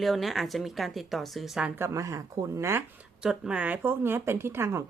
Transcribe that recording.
ร็วๆนี้อาจจะมีการติดต่อสื่อสารกลับมาหาคุณนะ จดหมายพวกนี้เป็นทิศทางของ